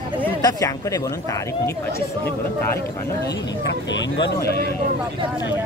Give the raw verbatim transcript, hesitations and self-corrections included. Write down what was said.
Tutto a fianco dei volontari, quindi poi ci sono i volontari che vanno lì, li intrattengono e...